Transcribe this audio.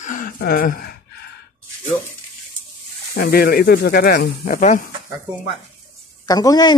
Yuk. Ambil itu sekarang apa? Kangkung, Pak. Kangkungnya ini.